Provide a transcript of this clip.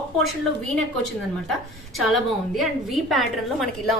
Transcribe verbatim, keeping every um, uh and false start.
Portion లో V neck వచ్చింది అనమాట. చాలా బాగుంది. And we pattern లో మనకి ఇలా.